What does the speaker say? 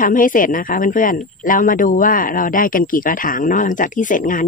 ทำให้เสร็จนะคะเพื่อนๆ แล้วมาดูว่าเราได้กันกี่กระถางเนาะหลังจากที่เสร็จงาน